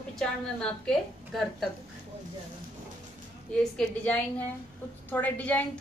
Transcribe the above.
95 में आपके घर तक। ये इसके डिजाइन है, कुछ थोड़े डिजाइन।